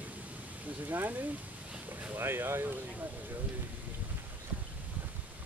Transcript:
En ze zijn nu? Ja, joh.